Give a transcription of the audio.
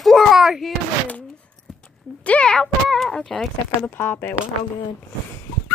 For our humans. Okay, except for the poppet, we're all good.